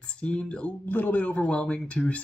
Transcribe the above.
Seemed a little bit overwhelming to